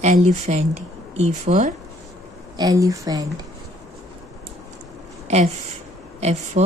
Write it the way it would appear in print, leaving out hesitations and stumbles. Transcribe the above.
Elephant. E for elephant. F. F for